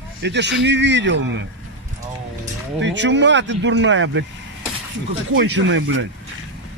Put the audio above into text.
Я тебя что, не видел, блядь? Ты чума, ты дурная, блядь. Сука, конченая, блядь.